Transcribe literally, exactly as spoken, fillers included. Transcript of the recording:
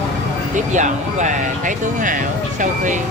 Tiếp dẫn và thấy tướng hảo sau khi.